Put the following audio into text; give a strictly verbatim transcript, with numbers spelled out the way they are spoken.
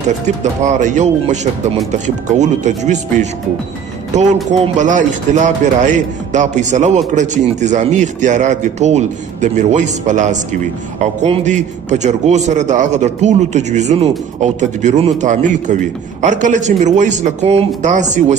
ترتیب دپاره یو مشر د منتخب کولو تجویز پیش کړو. ټول قوم بلا اختلاف رائے دا فیصله وکړه چې انتظامی اختیارات دې ټول د میرویس په لاس کې وي او قوم دې په جرګو سره د هغه د ټولو تجویزونو او تدبیرونو تعمیل کوي. هر کله چې میرویس له قوم داسې.